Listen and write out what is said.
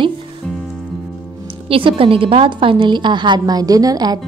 ये सब करने के बाद finally I had my dinner at